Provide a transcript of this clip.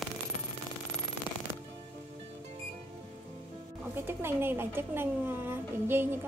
Còn cái chức năng này là chức năng điện di nha các.